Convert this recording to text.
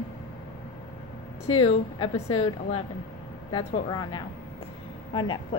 2, episode 11. That's what we're on now on Netflix.